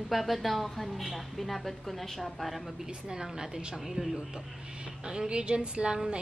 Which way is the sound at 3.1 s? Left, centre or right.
Centre.